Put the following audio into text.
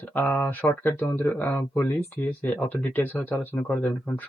Shortcut তোমাদের বলি, ঠিক আছে? অত ডিটেলস হয়তো আলোচনা করা যাবে না, কারণ।